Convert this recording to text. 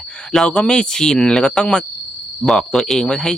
เราก็ไม่ชินแล้วก็ต้องมา บอกตัวเองว่าให้